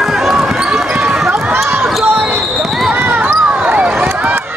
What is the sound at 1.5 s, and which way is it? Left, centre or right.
Basketball bounce, right.